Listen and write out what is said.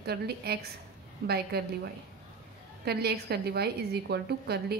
Curly x by curly y, curly x curly y is equal to curly.